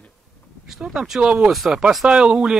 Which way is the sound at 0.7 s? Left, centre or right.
Centre.